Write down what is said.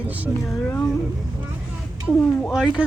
Düşünüyorum. Oo, arkadaşlar.